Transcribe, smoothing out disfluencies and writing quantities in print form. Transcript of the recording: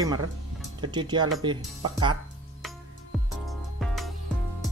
Jadi dia lebih pekat.